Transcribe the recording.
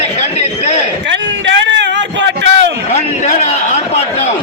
கண்டித்து கண்டன ஆர்ப்பாட்டம். கண்டன ஆர்ப்பாட்டம்.